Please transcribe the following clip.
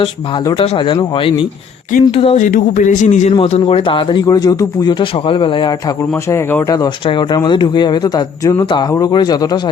ভালোটা সাজানো হয়নি, কিন্তু তাও যেটুকু পেরেছি নিজের মতন করে তাড়াতাড়ি করে, যেহেতু পুজোটা সকালবেলায় আর ঠাকুরমশাই 11টা 10টা 11টার মধ্যে ঢুকে যাবে, তো তার জন্য তাড়াহুড়ো করে যতটা।